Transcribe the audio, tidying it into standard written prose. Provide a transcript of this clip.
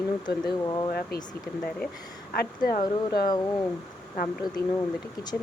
வினோத் வந்து ஓவராக பேசிகிட்டு இருந்தார். அடுத்தது அரோராவும் கம்ருதீனும் வந்துட்டு கிச்சன்.